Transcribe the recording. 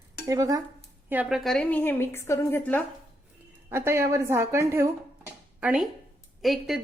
हे बघा, या प्रकारे मी हे मिक्स करून घेतलं. आता यावर झाकण ठेवू आणि 1 ते